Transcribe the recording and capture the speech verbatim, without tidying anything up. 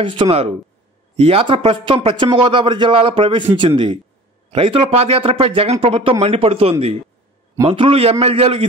నిర్వహిస్తున్నారు. ఈ యాత్ర ప్రస్తుతం పశ్చిమ గోదావరి జిల్లాలో ప్రవేశించింది. రైతుల పాదయాత్రపై జగన్ ప్రభుత్వం మండిపడుతోంది. మంత్రులు, ఎమ్మెల్యేలు ఈ